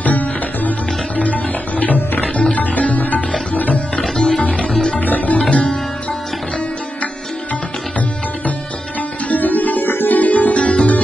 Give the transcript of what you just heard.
(no speech)